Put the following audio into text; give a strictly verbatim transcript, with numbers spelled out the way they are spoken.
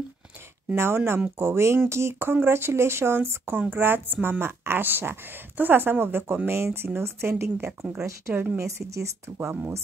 Naona mko wengi. Congratulations, congrats Mama Asha. Those are some of the comments, you know, sending their congratulatory messages to Wamusi.